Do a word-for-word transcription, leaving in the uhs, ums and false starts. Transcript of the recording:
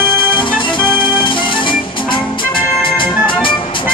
(no speech)